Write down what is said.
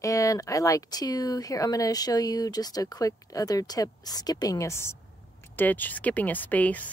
And I like to, here I'm going to show you just a quick other tip, skipping a stitch, skipping a space.